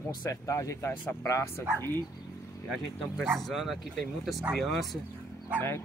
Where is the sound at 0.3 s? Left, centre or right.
Left.